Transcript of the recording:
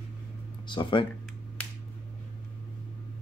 صافي.